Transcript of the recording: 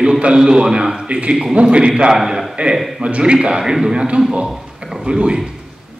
Lo tallona e che comunque in Italia è maggioritario, indovinate un po', è proprio lui.